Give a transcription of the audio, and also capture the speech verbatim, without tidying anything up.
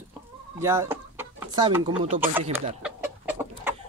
Ya saben cómo topo este ejemplar.